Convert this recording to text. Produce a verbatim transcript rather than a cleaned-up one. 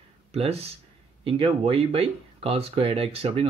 Plus இங்கே y by cos squared x அப்படின்னு.